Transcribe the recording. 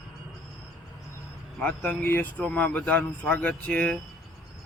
માતંગી એસ્ટ્રોમાં બધાનું સ્વાગત છે.